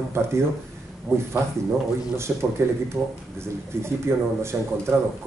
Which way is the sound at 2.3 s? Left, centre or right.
Centre.